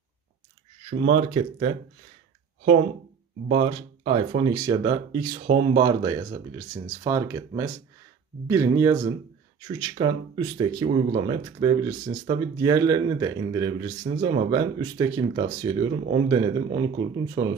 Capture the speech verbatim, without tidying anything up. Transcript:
Şu markette Home Bar iPhone X ya da X Home Bar da yazabilirsiniz. Fark etmez. Birini yazın. Şu çıkan üstteki uygulamaya tıklayabilirsiniz. Tabi diğerlerini de indirebilirsiniz ama ben üsttekini tavsiye ediyorum. Onu denedim, onu kurdum. Sorun.